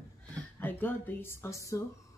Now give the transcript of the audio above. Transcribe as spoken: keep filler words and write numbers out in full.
I got this also.